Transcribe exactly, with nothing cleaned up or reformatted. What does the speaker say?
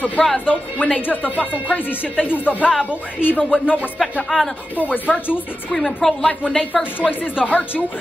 Surprised though, when they justify some crazy shit, they use the Bible, even with no respect or honor for its virtues, screaming pro-life when they first choice is to hurt you.